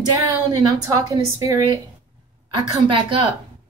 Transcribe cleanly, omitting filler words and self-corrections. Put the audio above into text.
Down and I'm talking to spirit. I come back up.